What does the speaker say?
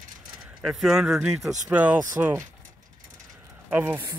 If you're underneath the spell, so of a